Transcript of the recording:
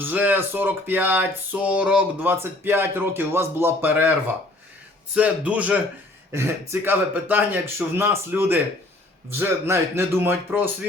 Вже 45, 40, 25 років у вас була перерва. Це дуже цікаве питання, якщо в нас люди вже навіть не думають про освіту.